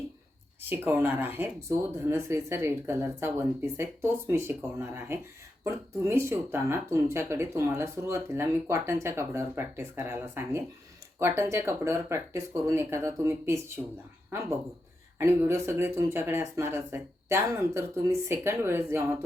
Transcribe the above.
शिकवणार आहे. जो धनश्रीचा रेड कलरचा वन पीस आहे तोच मी शिकवणार आहे. पण तुम्ही शिवताना तुमच्याकडे तुम्हाला सुरुवातीला मी कॉटनच्या कपड्यावर प्रॅक्टिस करायला सांगेन. कॉटनच्या कपड्यावर प्रॅक्टिस करून एखादा तुम्ही पीस शिवला, हां, बघू, आणि व्हिडिओ सगळे तुमच्याकडे असणारच आहे. त्यानंतर तुम्ही सेकंड वेळेस जेव्हा